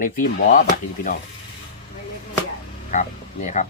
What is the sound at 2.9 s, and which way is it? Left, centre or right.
Speech, left.